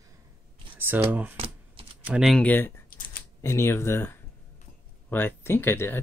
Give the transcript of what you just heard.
So I didn't get any of the, well, I think I did. I